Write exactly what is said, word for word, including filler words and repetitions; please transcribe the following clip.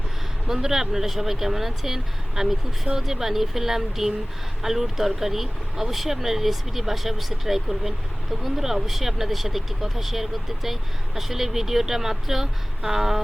বন্ধুরা, আপনারা সবাই কেমন আছেন? আমি খুব সহজে বানিয়ে ফেললাম ডিম আলুর তরকারি। অবশ্যই আপনারা রেসিপিটি বাসায় বসে ট্রাই করবেন। তো বন্ধুরা, অবশ্যই আপনাদের সাথে একটি কথা শেয়ার করতে চাই। আসলে ভিডিওটা মাত্র।